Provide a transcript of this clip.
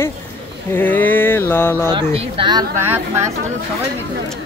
ए ल ल। दाल भात मासु सबै मिठो।